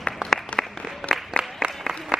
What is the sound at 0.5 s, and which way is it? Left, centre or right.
Applause, left.